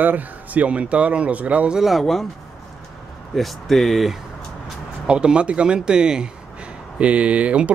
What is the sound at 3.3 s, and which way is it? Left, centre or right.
Speech, centre.